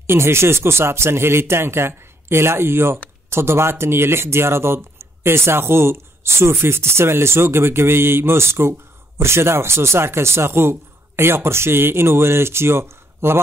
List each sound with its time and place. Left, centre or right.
0.0 s speech: right